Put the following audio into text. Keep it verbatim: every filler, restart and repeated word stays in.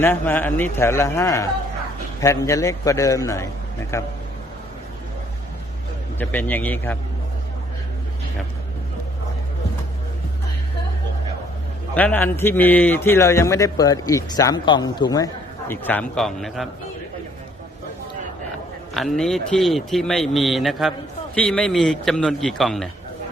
นะมาอันนี้แถวละห้า แผ่นจะเล็กกว่าเดิมหน่อยนะครับ จะเป็นอย่างนี้ครับ ครับ แล้วอันที่มีที่เรายังไม่ได้เปิดอีกสามกล่องถูกไหมอีกสามกล่องนะครับ อันนี้ที่ที่ไม่มีนะครับ ที่ไม่มีจำนวนกี่กล่องเนี่ย